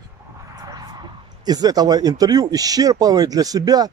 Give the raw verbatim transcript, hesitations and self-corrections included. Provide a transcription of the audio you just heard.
Из этого интервью исчерпывает для себя.